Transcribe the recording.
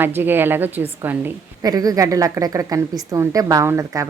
మజ్జిగ ఎలాగో చూసుకోండి. పెరుగు గడ్డలు అక్కడక్కడ కనిపిస్తూ ఉంటే బాగుండదు కాబట్టి.